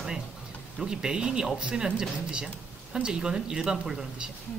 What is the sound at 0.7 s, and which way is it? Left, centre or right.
Speech, centre.